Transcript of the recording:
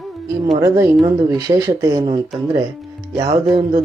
ಈ ಮೊರದ ಇನ್ನೊಂದು ವಿಶೇಷತೆ ಏನು ಅಂತಂದರೆ, ಯಾವುದೇ ಒಂದು.